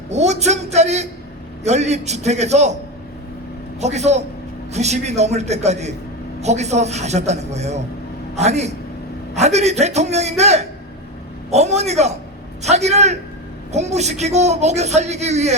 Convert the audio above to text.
5층짜리 연립주택에서 거기서 90이 넘을 때까지 거기서 사셨다는 거예요. 아니, 아들이 대통령인데 어머니가 자기를 공부시키고 먹여 살리기 위해.